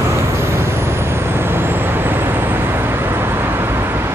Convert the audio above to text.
(no speech)